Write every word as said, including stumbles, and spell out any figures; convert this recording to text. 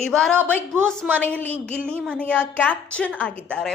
ಈ ವಾರ big boss ಮನೆಯಲ್ಲಿ ಗಿಲ್ಲಿ ಮನೆಯ ಕ್ಯಾಪ್ಟನ್ ಆಗಿದ್ದಾರೆ.